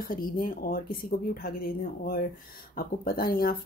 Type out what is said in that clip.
ख़रीदें और किसी को भी उठा के दे दें और आपको पता नहीं आप।